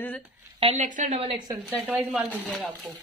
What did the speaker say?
L XL double XL set wise माल मिल जाएगा आपको।